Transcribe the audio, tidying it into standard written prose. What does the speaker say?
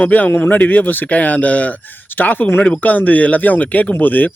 போய் அவங்க முன்னாடி விஎஃப்எஸ் அந்த ஸ்டாஃபுக்கு முன்னாடி உட்காந்து எல்லாத்தையும் அவங்க கேட்கும்போது.